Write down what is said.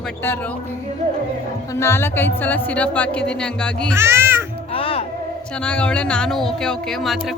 Better. ಒಂದು ನಾಲ್ಕೈದು ಸಲ ಸಿರಪ್ ಹಾಕಿದ್ದೀನಿ, ಹಂಗಾಗಿ ಚೆನ್ನಾಗಿ ಅವಳೆ. ನಾನು ಓಕೆ ಓಕೆ ಮಾತ್ರೆ.